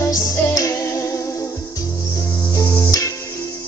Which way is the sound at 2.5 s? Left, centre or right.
Left.